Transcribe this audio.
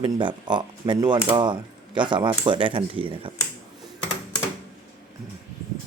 เป็นแบบ manual ก็สามารถเปิดได้ทันทีนะครับ